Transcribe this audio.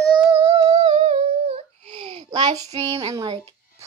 Live stream and like.